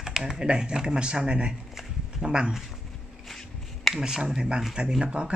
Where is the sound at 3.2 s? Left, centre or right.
Centre.